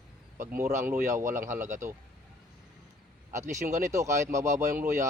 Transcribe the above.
Pag mura ang luya, walang halaga to. At least yung ganito, kahit mababa yung luya,